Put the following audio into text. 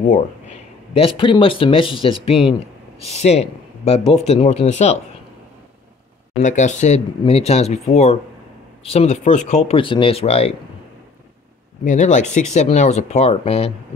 War. That's pretty much the message that's being sent by both the North and the South. And like I've said many times before, some of the first culprits in this, right? Man, they're like 6-7 hours apart, man.